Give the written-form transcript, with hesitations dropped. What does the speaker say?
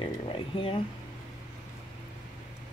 Area right here.